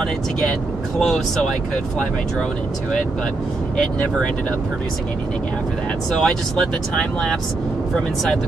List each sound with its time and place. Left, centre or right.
0.9 s speech: centre
6.1 s speech: centre
7.9 s speech: centre